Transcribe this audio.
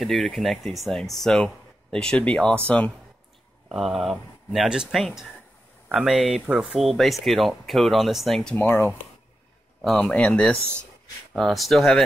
Do to connect these things. So they should be awesome. Now just paint. I may put a full base coat on this thing tomorrow. And this. Still haven't.